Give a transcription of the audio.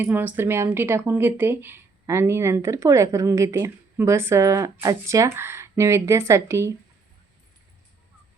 म्हणून तर मी आमटी टाकून घेते आणि नंतर पोळ्या करून घेते. बस आजच्या नैवेद्यासाठी.